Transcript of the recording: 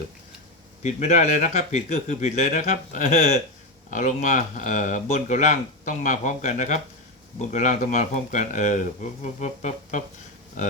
ผิดไม่ได้เลยนะครับ ผิดก็คือผิดเลยนะครับ เอาลงมาบนกับล่างต้องมาพร้อมกันนะครับ บนกับล่างต้องมาพร้อมกันปั๊บปั๊บปั๊บปั๊บปั๊บ